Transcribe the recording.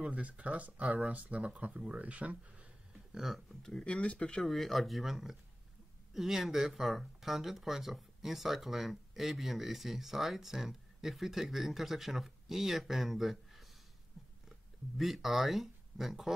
We'll discuss Iran's lemma configuration. In this picture we are given that E and F are tangent points of incircle and AB and AC sides, and if we take the intersection of EF and BI, then call